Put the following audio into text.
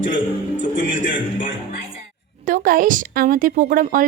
चलो, सबको मिलते हैं, बाय। তো গাইস, আমাদের প্রোগ্রাম।